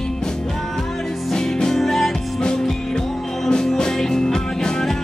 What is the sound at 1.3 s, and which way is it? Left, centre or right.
Music, centre.